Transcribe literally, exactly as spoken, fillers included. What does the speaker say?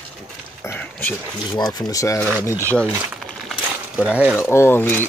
Shit, just walk from the side. I need to show you. But I had an oil leak.